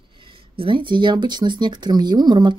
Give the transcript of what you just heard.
Знаете, я обычно с некоторым юмором